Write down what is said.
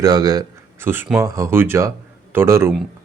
சுஷ்மா அஹூஜா தொடரும்.